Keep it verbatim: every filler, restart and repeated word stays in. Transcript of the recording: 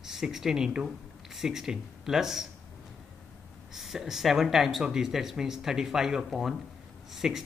sixteen into sixteen plus seven times of this, that means thirty-five upon sixteen.